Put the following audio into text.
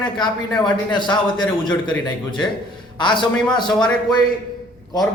કાપીને વાટીને સાવ અત્યારે ઉજળ કરી નાખ્યું છે. આ સમયમાં સવારે કોઈ.